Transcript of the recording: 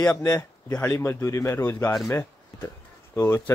अपने दिहाड़ी मजदूरी में, रोजगार में। तो।